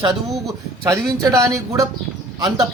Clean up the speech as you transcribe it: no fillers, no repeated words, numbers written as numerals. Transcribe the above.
చదివించడానికి కూడా అంత.